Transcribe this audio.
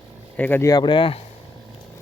એક હજી આપણે.